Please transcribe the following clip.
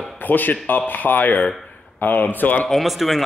Push it up higher. So I'm almost doing